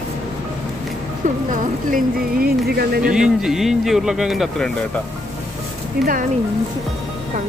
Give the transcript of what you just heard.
നാട്ടിലിഞ്ചി, ഈ ഇഞ്ചി കണ്ടു. ഈ ഇഞ്ചി ഉരുളക്കിഴങ്ങിന്റെ അത്ര ഉണ്ട് കേട്ടാ. ഇതാണ് ഇഞ്ചി.